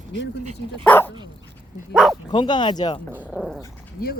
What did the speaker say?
얘는 근데 진짜 좋았어. 고기. 건강하죠? 얘.